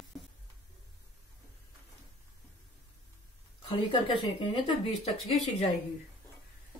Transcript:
खड़ी करके सेकेंगे तो 20 तक की सिक जाएगी।